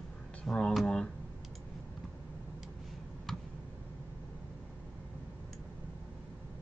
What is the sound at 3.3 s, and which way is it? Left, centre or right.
Tick, centre.